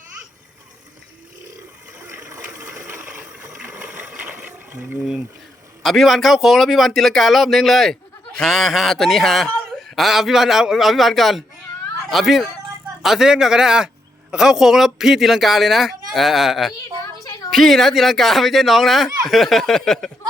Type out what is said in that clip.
เอาพี่วันเข้าโค้งแล้วพี่วันตีลังการอบนึงเลยฮาฮาตัวนี้ฮาเอาพี่วันเอาพี่วันก่อน เอาพี่เอาเซเว่นก่อนก็ได้อะเข้าโค้งแล้วพี่ตีลังกาเลยนะเออ พี่นะไม่ใช่น้อง พี่นะตีลังกาไม่ใช่น้องนะ